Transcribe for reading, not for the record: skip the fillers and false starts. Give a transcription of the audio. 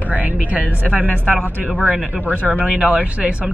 Praying because if I miss that, I'll have to Uber, and Ubers are $1 million today, so I'm